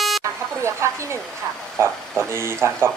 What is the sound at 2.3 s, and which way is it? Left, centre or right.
Speech, right.